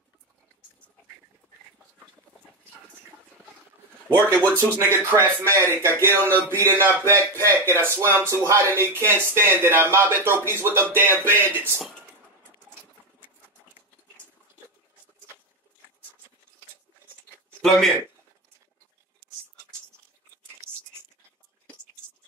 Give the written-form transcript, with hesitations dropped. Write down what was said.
Working with two nigga Craftmatic. I get on the beat and I backpack it. I swear I'm too hot and they can't stand it. I mob and throw peace with them damn bandits. Plug me in.